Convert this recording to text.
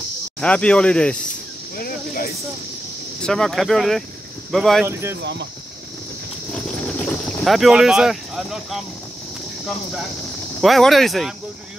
Happy holidays. Samak, happy holiday. Bye bye. Happy holidays, sir. I'm not coming back. Why? What are you saying? I'm going to